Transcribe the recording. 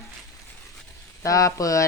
Tapos.